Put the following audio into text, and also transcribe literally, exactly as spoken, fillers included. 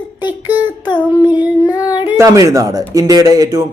തെക്ക് തമിഴ്നാട്. തമിഴ്നാട്. ഇന്ത്യയുടെ ഏറ്റവും.